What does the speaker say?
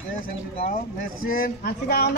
ସେମିତି ଥାଅ। ମେସିନ୍।